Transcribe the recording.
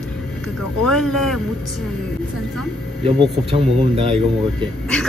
그거 오일에 묻힌 생선? 여보 곱창 먹으면 내가 이거 먹을게.